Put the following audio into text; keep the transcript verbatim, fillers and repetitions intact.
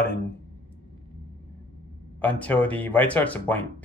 Until the light starts to blink.